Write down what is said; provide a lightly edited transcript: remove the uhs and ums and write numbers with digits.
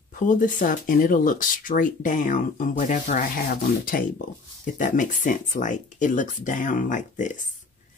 Pull this up and it'll look straight down on whatever I have on the table, if that makes sense. Like it looks down like this.